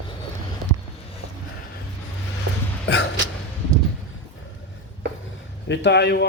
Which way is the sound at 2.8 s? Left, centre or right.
Left.